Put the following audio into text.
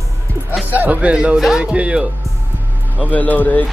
I'm finna load the AK up. I'm finna load the AK.